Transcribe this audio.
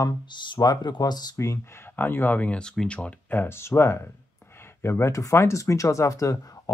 Swipe it across the screen and you're having a screenshot as well. Yeah, where to find the screenshots after?